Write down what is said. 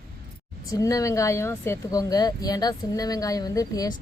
சின்ன வெங்காயம் சேர்த்துக்கோங்க. ஏன்டா சின்ன வெங்காயம் வந்து டேஸ்ட்.